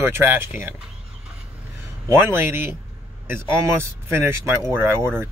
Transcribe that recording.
A trash can. One lady is almost finished my order. I ordered